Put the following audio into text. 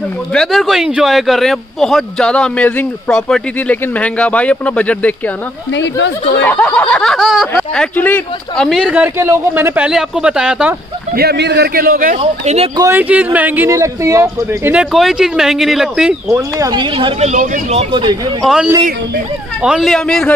Weather को enjoy कर रहे हैं। बहुत ज़्यादा अमेजिंग प्रॉपर्टी थी, लेकिन महंगा। भाई अपना बजट देख के आना। नहीं, it was good. Actually अमीर घर के लोगों को मैंने पहले आपको बताया था, ये अमीर घर के लोग हैं, इन्हें कोई चीज महंगी नहीं लगती है, इन्हें कोई चीज महंगी नहीं लगती। ओनली अमीर घर के लोग इस ब्लॉग को देखें। ओनली अमीर घर।